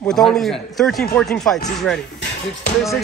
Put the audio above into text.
With only 100%. 13, 14 fights, he's ready. 16.